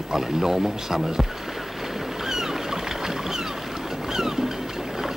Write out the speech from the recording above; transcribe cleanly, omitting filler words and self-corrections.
On a normal summer's.